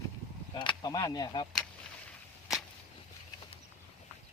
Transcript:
ก็ประมาณเนี้ยครับ